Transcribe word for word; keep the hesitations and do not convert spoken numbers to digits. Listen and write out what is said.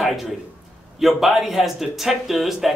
Dehydrated. Your body has detectors that